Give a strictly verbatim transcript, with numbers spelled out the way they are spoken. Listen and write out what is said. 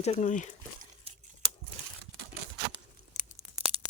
จักหน่อย